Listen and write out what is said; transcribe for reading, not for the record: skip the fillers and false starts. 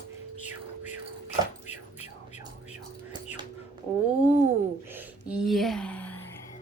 오, 예.